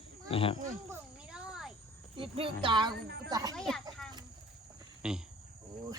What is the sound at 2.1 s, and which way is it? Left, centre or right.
Speech, centre.